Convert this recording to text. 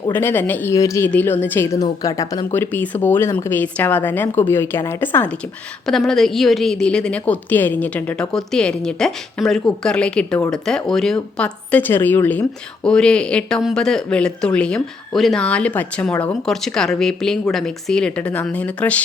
ഉടനെ തന്നെ ഈ ഒരു രീതിയിൽ ഒന്ന് ചെയ്ത് നോക്കുക കേട്ടോ. അപ്പോൾ നമുക്കൊരു പീസ് പോലും നമുക്ക് വേസ്റ്റ് ആവാതെ തന്നെ നമുക്ക് ഉപയോഗിക്കാനായിട്ട് സാധിക്കും. അപ്പോൾ നമ്മളത് ഈ ഒരു രീതിയിൽ ഇതിനെ കൊത്തി അരിഞ്ഞിട്ടുണ്ട് കേട്ടോ. കൊത്തി അരിഞ്ഞിട്ട് നമ്മളൊരു കുക്കറിലേക്ക് ഇട്ട് കൊടുത്ത് ഒരു 10 ചെറിയുള്ളിയും ഒരു 8-9 വെളുത്തുള്ളിയും ഒരു 4 പച്ചമുളകും കുറച്ച് കറിവേപ്പിലയും കൂടെ മിക്സിയിലിട്ടിട്ട് നന്നായി ഒന്ന് ക്രഷ്